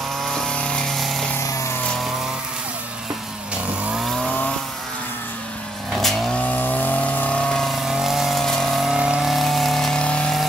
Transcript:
(no speech)